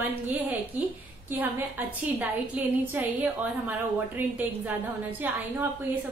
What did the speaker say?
ये है कि हमें अच्छी डाइट लेनी चाहिए और हमारा वाटर इंटेक ज्यादा होना चाहिए। I know आपको ये सब।